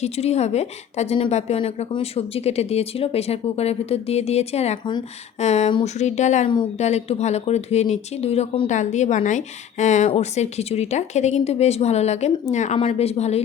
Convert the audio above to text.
খিচুড়ি হবে, তার জন্য বাপি অনেক রকমের সবজি কেটে দিয়েছিল, প্রেশার কুকারের ভেতর দিয়ে দিয়েছি। আর এখন মুসুরির ডাল আর মুগ ডাল একটু ভালো করে ধুয়ে নিচ্ছি। দুই রকম ডাল দিয়ে বানাই ওটসের খিচুড়িটা, খেতে কিন্তু বেশ ভালো লাগে, আমার বেশ ভালোই।